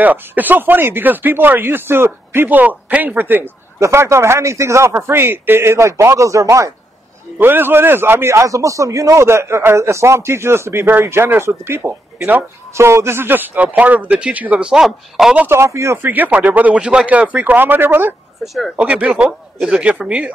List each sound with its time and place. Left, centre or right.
0.0 s speech: right
3.8 s a man's voice: right
7.3 s a man's voice: right
12.2 s speech: right
12.7 s speech: right
14.6 s speech: centre
15.4 s a man's voice: right
16.0 s speech: right
16.8 s speech: centre; by 18.1 s right
18.4 s speech: centre
18.8 s speech: centre